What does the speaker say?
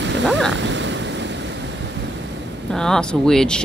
Look at that. Oh, that's a weird shape.